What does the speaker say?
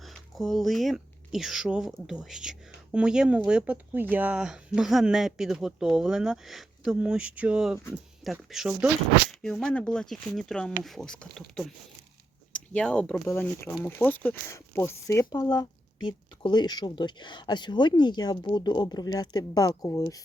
Коли йшов дощ. У моєму випадку я була не підготовлена, тому що так, пішов дощ, і у мене була тільки нітроамофоска. Тобто я обробила нітроамофоскою, посипала, коли йшов дощ. А сьогодні я буду обробляти баковою.